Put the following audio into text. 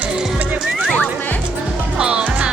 หอมไหม หอมค่ะ